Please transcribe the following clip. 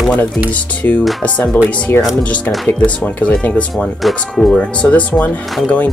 One of these two assemblies here. I'm just going to pick this one because I think this one looks cooler. So this one, I'm going